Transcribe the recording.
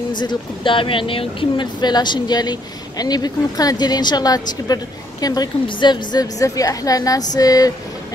نزيد القدام يعني ونكمل في la chaîne ديالي، يعني بكم القناة ديالي ان شاء الله تكبر. كنبغيكم بزاف بزاف بزاف يا أحلى ناس.